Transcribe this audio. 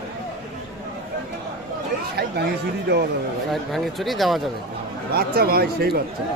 60 ভাঙে চুরি দেওয়া যাবে ভাই। 60 ভাঙে চুরি দেওয়া যাবে। বাচ্চা ভাই, সেই বাচ্চা।